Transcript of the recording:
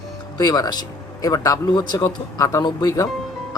তো এবার আসি, এবার ডাব্লু হচ্ছে কত? 98 গ্রাম।